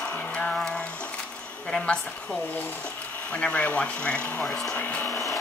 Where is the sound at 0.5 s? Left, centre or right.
Centre.